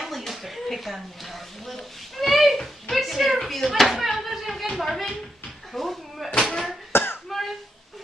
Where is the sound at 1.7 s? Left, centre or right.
Centre.